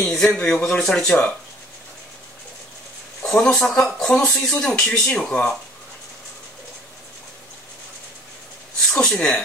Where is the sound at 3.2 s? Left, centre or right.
Centre.